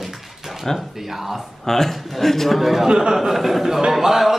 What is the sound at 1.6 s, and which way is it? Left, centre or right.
Speech, centre.